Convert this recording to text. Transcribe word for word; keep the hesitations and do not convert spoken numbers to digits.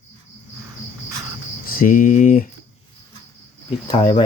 สี่ ปิดท้ายไว้